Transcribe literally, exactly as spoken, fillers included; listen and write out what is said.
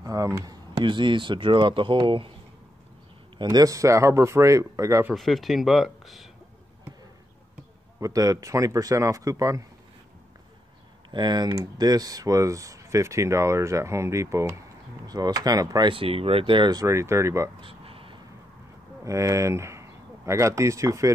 Um, use these to drill out the hole. And this at Harbor Freight I got for fifteen bucks with the twenty percent off coupon. And this was fifteen dollars at Home Depot. So it's kind of pricey. Right there is already thirty bucks. And I got these two fitted.